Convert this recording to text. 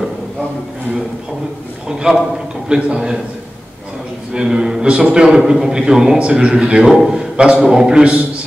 Le programme le plus complexe à réaliser. Le software le plus compliqué au monde, c'est le jeu vidéo, parce qu'en plus,